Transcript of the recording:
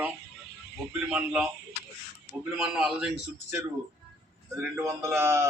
బొబ్బిలి మండలం అలజంగి సుట్టి చెరువు అది 200.